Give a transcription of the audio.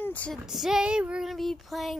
Today we're going to be playing.